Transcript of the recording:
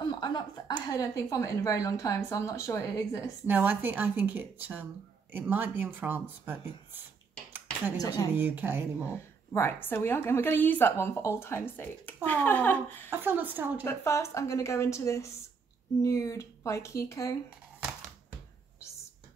I heard anything from it in a very long time, so I'm not sure it exists. No, I think it might be in France, but it's certainly not in the UK anymore. Right, so we're going to use that one for old time's sake. Oh, I feel nostalgic. But first, I'm going to go into this Nude by Kiko. Just